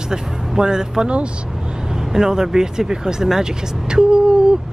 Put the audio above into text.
One of the funnels in all their beauty, because the magic is too.